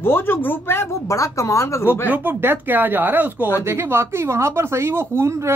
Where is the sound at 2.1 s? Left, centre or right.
Right.